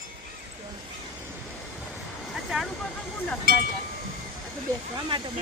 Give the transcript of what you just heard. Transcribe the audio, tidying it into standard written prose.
આ ચાલુ પર તો હું લખવા જાય. આ તો બેસવા માટે.